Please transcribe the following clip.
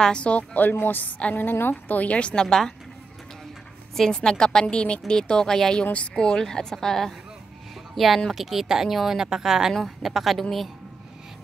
Pasok, almost ano na no, 2 years na ba? Since nagka-pandemic dito, kaya yung school at saka yan makikita nyo napakadumi.